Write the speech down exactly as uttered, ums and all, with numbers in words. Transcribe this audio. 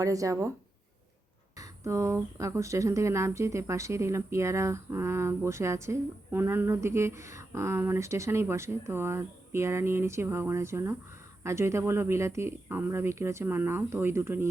পরে যাব। তো এখন স্টেশন থেকে নামছি, তো পাশেই দেখলাম পেয়ারা বসে আছে, অন্যান্য দিকে মানে স্টেশনেই বসে। তো আর পেয়ারা নিয়ে নিচ্ছি ভগবানের জন্য। আর জয়িতা বললো বিলাতি আমরা বিক্রি হচ্ছে, মা নাও, তো ওই দুটো নিয়ে।